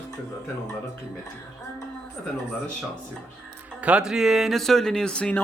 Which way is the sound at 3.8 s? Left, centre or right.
Centre.